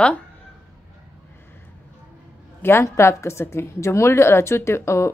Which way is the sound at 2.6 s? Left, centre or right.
Left.